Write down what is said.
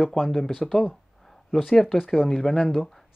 Cuándo empezó todo. Lo cierto es que don Hilvanando